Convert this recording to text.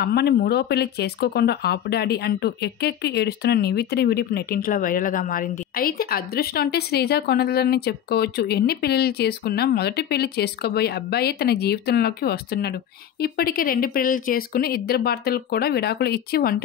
అమ్మని మూడో పెళ్లి చేసుకోకుండా ఆపు డాడీ అంటూ ఎక్కెక్కి ఏడుస్తున్న నివిత్రి వీడియో నెట్టింట్లో వైరల్గా మారింది. అయితే అదృష్టం అంటే శ్రీజ కొణిదెలని చెప్పుకోవచ్చు. ఎన్ని పెళ్లిళ్ళు చేసుకున్నా మొదటి పెళ్లి చేసుకోబోయే అబ్బాయి తన జీవితంలోకి వస్తున్నాడు. ఇప్పటికే 2 పెళ్లిళ్ళు చేసుకుని ఇద్దరు భర్తలకు కూడా విడాకులు ఇచ్చి ఒంటరి.